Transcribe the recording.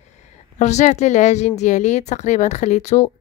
رجعت للعجين ديالي تقريبا خليته.